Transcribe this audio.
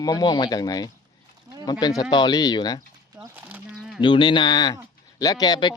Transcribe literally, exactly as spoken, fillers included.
มะม่วงมาจากไหน มันเป็น story อยู่นะ อยู่ในนา แล้วแกไป